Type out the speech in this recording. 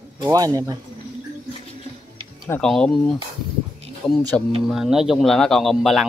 Quá anh em ơi. Nó còn sùm, nói chung là nó còn bà lằng.